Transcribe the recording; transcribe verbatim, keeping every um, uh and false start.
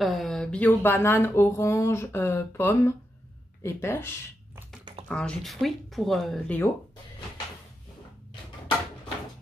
Euh, bio, banane, orange, euh, pomme et pêche. Un jus de fruits pour euh, Léo.